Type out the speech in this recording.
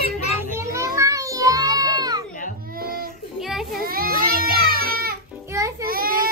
Give me my.